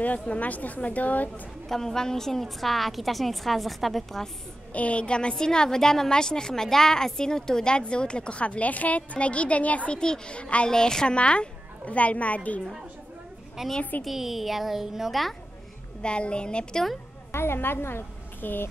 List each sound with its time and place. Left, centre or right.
0.0 s speech: left
1.7 s a woman's voice: centre
4.7 s a woman's voice: left
9.9 s a woman's voice: centre
13.6 s a woman's voice: centre
16.0 s a woman's voice: left
17.3 s a woman's voice: left